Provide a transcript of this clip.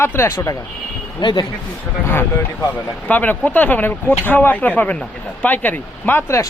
মাত্র 100 টাকা। এই দেখেন, 300 টাকা হলেও এটি পাবে না। পাবে না, কোথায় পাবেন না, কোথাও আপনারা পাবেন না, পাইকারি মাত্র 100।